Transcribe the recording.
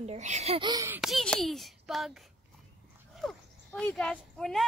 GG's, bug. Well, you guys, we're now.